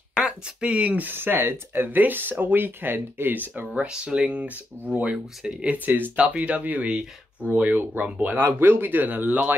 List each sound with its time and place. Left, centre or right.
0.1 s a sound: centre
0.7 s speech: right
3.6 s speech: centre
5.9 s speech: right